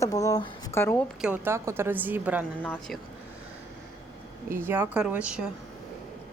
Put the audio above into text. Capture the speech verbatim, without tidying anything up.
Було в коробці отак от розібране нафіг. І я, короче,